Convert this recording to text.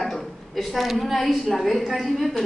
Está en una isla del Caribe, pero